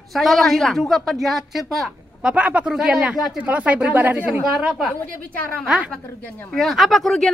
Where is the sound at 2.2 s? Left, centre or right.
Centre.